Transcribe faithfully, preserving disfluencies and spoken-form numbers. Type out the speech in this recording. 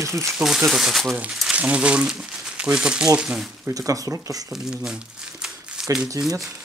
Интересует, что вот это такое. Оно довольно какое-то плотное. Какой-то конструктор, что ли, не знаю. Пока детей нет.